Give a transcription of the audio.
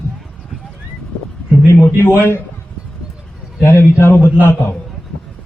ચૂંટણી મોટી હોય ત્યારે વિચારો બદલાતા હોય.